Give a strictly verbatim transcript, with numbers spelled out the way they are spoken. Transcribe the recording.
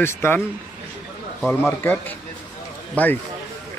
স্থান হল মার্কেট। ভাই।